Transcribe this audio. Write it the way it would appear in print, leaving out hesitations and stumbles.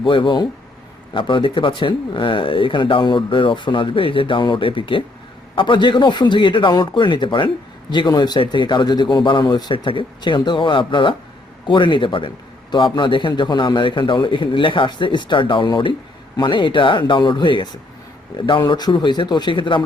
এবং আপনারা দেখতে পাচ্ছেন এখানে ডাউনলোডের অপশন আসবে, এই যে ডাউনলোড এপিকে। আপনারা যে কোনো অপশন থেকে এটা ডাউনলোড করে নিতে পারেন, যে কোনো ওয়েবসাইট থেকে, কারো যদি কোনো বানানো ওয়েবসাইট থাকে সেখান থেকে আপনারা করে নিতে পারেন। তো আপনারা দেখেন যখন আমার এখানে ডাউনলোড, এখানে লেখা আসছে স্টার্ট ডাউনলোডিং, মানে এটা ডাউনলোড হয়ে গেছে, ডাউনলোড শুরু হয়েছে। তো সেক্ষেত্রে আমরা